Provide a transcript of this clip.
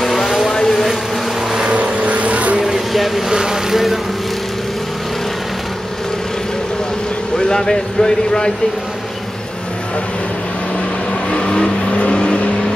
Run away with it. Really established a nice rhythm. We love our streety racing.